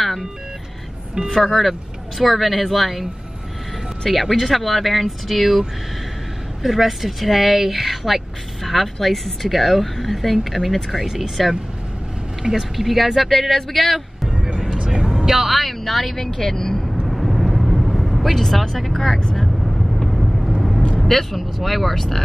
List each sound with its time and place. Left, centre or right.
1.3 s a woman's voice: centre
12.5 s a woman's voice: centre
14.8 s vehicle: centre
15.2 s speech: centre
17.1 s vehicle: centre
21.0 s a woman's voice: centre